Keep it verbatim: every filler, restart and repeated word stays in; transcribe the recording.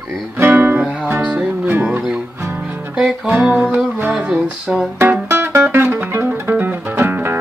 In the house in New Orleans, they call the rising sun.